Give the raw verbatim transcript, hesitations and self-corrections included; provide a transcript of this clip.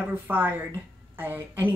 Never fired a, any.